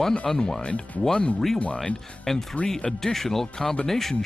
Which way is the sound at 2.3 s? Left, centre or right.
Centre.